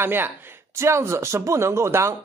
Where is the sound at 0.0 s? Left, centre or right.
Right.